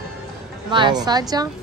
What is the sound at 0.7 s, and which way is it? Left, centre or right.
Speech, centre.